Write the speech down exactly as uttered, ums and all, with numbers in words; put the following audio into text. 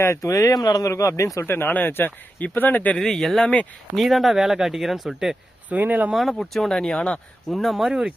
தெரியாம நடந்திருக்கும் அப்படின்னு சொல்லிட்டு நானே நினைச்சேன். இப்பதான் எனக்கு தெரியுது எல்லாமே நீ தான்டா வேலை காட்டிக்கிறேன்னு சொல்லிட்டு. சுயநலமான புடிச்சவன்டா நீ. ஆனா உன்ன மாதிரி ஒரு.